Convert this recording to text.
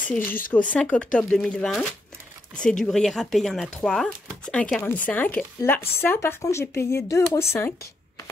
C'est jusqu'au 5 octobre 2020. C'est du gruyère râpé, il y en a 3. 1,45. Là, ça, par contre, j'ai payé 2,05 €.